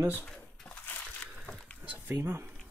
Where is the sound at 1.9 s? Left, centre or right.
Right.